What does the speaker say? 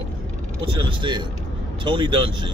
I want you to understand, Tony Dungy.